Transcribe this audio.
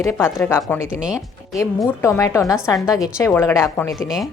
ಬೇರೆ ಪಾತ್ರೆಗೆ ಹಾಕ್ಕೊಂಡಿದ್ದೀನಿ. 3 ಟೊಮೆಟೊನ ಸಣ್ಣದಾಗಿ ಹೆಚ್ಚೆ ಒಳಗಡೆ ಹಾಕ್ಕೊಂಡಿದ್ದೀನಿ.